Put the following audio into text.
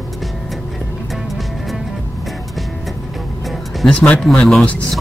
This might be my lowest score.